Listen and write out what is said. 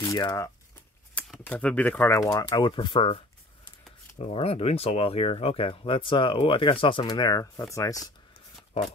That would be the card I want. I would prefer. Oh, we're not doing so well here. Okay, let's, oh, I think I saw something there. That's nice. Well,